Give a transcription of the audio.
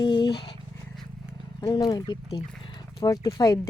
Ano na nga, 15? 45.